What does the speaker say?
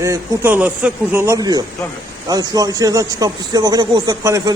Kurtarılırsa kurtarılabiliyor. Tabii. Yani şu an içeriden çıkan pisliğe bakacak olursak kalorifer.